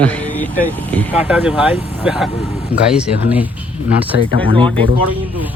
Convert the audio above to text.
এটাই কাটা আছে ভাই। গাইস, এখানে নার্সারিটা অনেক বড়। কিন্তু।